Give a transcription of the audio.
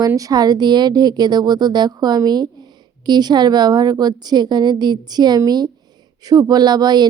সার দিয়ে ঢেকে দেবো। তো দেখো আমি কী সার ব্যবহার করছি, এখানে দিচ্ছি আমি সুফলা বা।